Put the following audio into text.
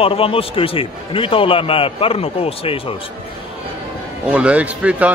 Arvamus küsib, nüüd oleme Pärnu koosseisus. Oleks pidanud.